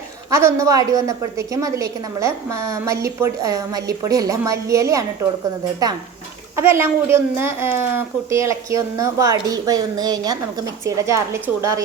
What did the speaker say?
അതൊന്ന് വാടി വന്നപ്പോഴത്തേക്കും അതിലേക്ക് നമ്മൾ മല്ലിപ്പൊടിയല്ല, മല്ലിയിലയാണ് ഇട്ട് കൊടുക്കുന്നത് കേട്ടോ. അപ്പോൾ എല്ലാം കൂടി ഒന്ന് കൂട്ടി ഇളക്കി ഒന്ന് വാടി വന്നു കഴിഞ്ഞാൽ നമുക്ക് മിക്സിയുടെ ജാറിൽ ചൂടാറി.